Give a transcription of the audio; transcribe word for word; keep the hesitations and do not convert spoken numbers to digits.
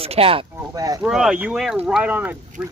Cap. Bro, you went right on a freaking.